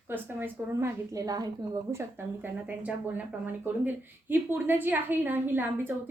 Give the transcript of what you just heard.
Customise करून मागितलेला आहे. तुम्ही बघू शकता, मी त्यांना त्यांच्या बोलण्याप्रमाणे करून दिले. ही पूर्ण जी आहे ना, ही लांबी 34.